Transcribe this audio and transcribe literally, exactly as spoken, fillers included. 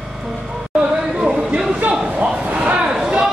大家都是我们节目效果，哎。